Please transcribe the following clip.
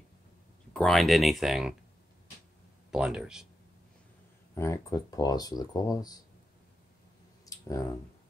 Grind anything blenders. All right, quick pause for the cause.